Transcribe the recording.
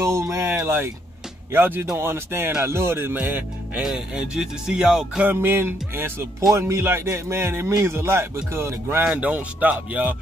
Man, like, y'all just don't understand. I love this, man. And just to see y'all come in and support me like that, man, it means a lot because the grind don't stop, y'all.